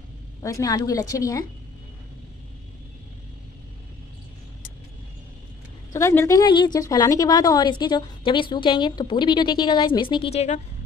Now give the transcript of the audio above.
और इसमें आलू के लच्छे भी हैं। तो गाइस मिलते हैं ये चिप्स फैलाने के बाद, और इसके जो जब ये सूख जाएंगे तो पूरी वीडियो देखिएगा गाइस, मिस नहीं कीजिएगा।